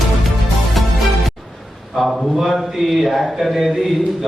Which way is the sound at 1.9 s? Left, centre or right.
Centre.